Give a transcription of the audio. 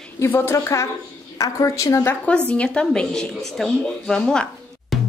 E vou trocar a cortina da cozinha também, gente. Então, vamos lá.